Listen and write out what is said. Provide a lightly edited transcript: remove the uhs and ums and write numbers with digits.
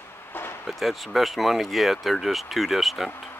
But that's the best I'm going to get. They're just too distant.